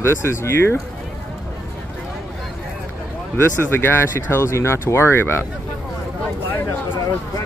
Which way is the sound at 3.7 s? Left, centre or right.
Left.